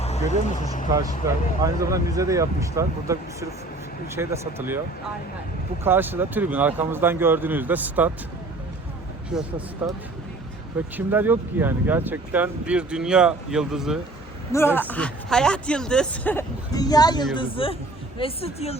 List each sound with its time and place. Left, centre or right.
0.0 s speech: left
1.6 s speech: centre
5.8 s speech: centre
9.3 s speech: centre
14.5 s a woman's voice: centre